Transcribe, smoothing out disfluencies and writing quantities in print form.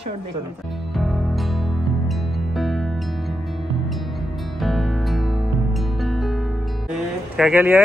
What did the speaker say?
क्या क्या लिया है?